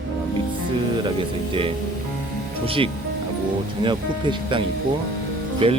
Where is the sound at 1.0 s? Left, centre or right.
Right.